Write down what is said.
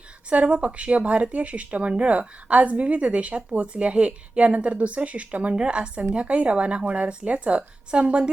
सर्वपक्षीय भारतीय शिष्टमंडळ आज विविध देशात पोहोचले आहे. यानंतर दुसरं शिष्टमंडळ आज संध्याकाळी रवाना होणार असल्याचं संबंधित.